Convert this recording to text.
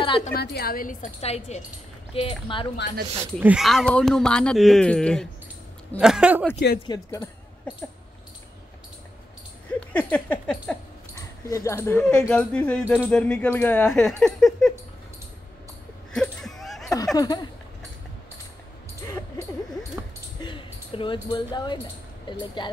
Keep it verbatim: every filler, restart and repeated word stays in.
આત્માથી આવેલી સચ્ચાઈ છે કે મારું માન જ નથી, આ વહુનું માન જ નથી ક્યાંય. ખેંચ ખેંચ કરે. ये जादू. ये गलती से इधर उधर निकल गया है. રોજ બોલતા હોય ને એટલે ક્યારે.